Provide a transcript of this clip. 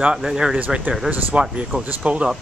There it is right there. There's a SWAT vehicle just pulled up.